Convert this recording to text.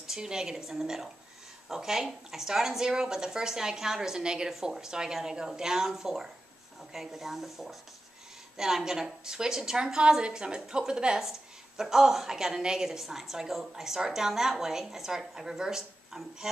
Two negatives in the middle. Okay, I start on 0, but the first thing I counter is a -4, so I got to go down 4. Okay, go down to 4. Then I'm going to switch and turn positive because I'm going to hope for the best. But oh, I got a negative sign. So I start down that way. I reverse, I'm